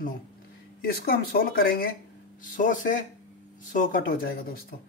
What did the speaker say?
9। इसको हम सोल्व करेंगे, 100 से 100 कट हो जाएगा दोस्तों।